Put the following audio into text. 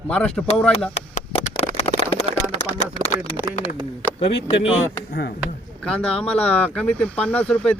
महाराष्ट्र पाहू राहिला. आमचा कांदा 50 रुपये त्यांनी कमीत कमी कांदा आम्हाला कमीत कमी 50 रुपये.